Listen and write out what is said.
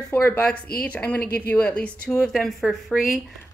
$4 each. I'm going to give you at least 2 of them for free.